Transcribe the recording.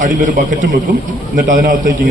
അടിയിലൊരു ബക്കറ്റും വെക്കും. എന്നിട്ട് അതിനകത്തേക്ക്.